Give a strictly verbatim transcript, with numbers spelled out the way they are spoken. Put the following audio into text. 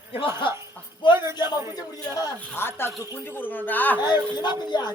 ஏம்மா, போய் வச்சியாமா குஞ்சு குடிக்கிற? ஆத்தாக்கு குஞ்சு கொடுக்கணும்டா. ஏய், என்ன குஞ்சியா?